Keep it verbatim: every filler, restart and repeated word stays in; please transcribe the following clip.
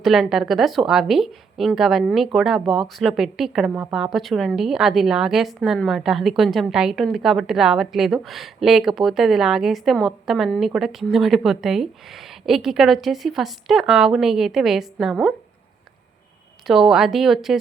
అంటారు కదా, సో అవి ఇంకా అవన్నీ కూడా ఆ బాక్స్లో పెట్టి ఇక్కడ మా పాప చూడండి అది లాగేస్తుంది అనమాట. అది కొంచెం టైట్ ఉంది కాబట్టి రావట్లేదు, లేకపోతే అది లాగేస్తే మొత్తం అన్నీ కూడా కింద పడిపోతాయి. ఇక ఇక్కడ వచ్చేసి ఫస్ట్ ఆవు నెయ్యి అయితే వేస్తున్నాము. సో అది వచ్చేసి.